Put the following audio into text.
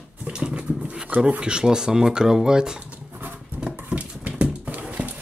В коробке шла сама кровать.